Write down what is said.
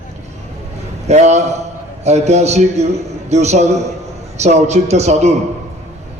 या ऐतिहासिक दिवसाचं औचित्य साधून.